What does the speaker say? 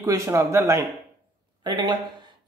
Equation of the line, ரைட்டுங்களா?